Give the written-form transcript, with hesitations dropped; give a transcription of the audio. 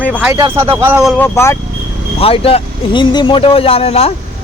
আমি ভাইটার সাথে কথা বলবো, বাট ভাইটা হিন্দি মোটেও জানে না।